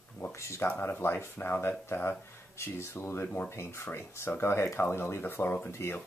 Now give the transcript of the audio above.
what she's gotten out of life now that she's a little bit more pain-free. So go ahead, Colleen, I'll leave the floor open to you.